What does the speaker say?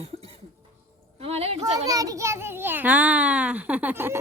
ആ.